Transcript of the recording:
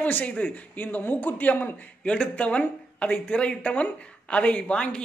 செய்து இந்த மூக்குத்தி அம்மன் எடுத்தவன், அதை திரையிட்டவன், அதை வாங்கி.